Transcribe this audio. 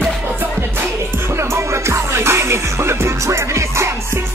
On the titty, I'm the motor caller, hear me. I'm the big 12 and 7 6.